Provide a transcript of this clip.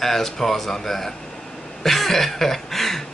Ass pause on that.